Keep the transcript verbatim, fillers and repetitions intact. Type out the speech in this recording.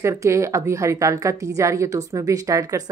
करके अभी हरितालिका तीज आ रही है तो उसमें भी स्टाइल कर सकते।